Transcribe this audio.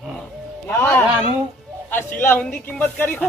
આનું આ શીલા હુંદી કિંમત કરી.